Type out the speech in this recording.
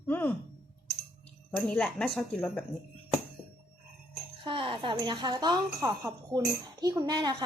รสนี้แหละแม่ชอบกินรสแบบนี้ ค่ะสำหรับวันนี้นะคะก็ต้องขอขอบคุณที่คุณแม่นะคะ